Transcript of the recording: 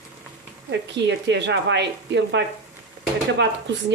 Aqui até já vai, ele vai acabar de cozinhar.